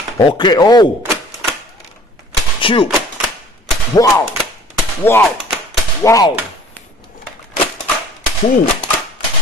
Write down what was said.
Ok, oh! Chew! Wow! Wow! Wow! Ooh!